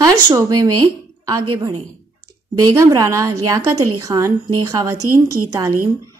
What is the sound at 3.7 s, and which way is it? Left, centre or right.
Speech, right.